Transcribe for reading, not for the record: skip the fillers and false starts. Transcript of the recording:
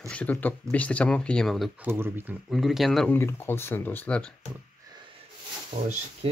3 ta, 4 ta, 5 ta olib kelganman bu Clock Rubikni. Ulgurganlar ulgurib qolsin, do'stlar. Xo'sh.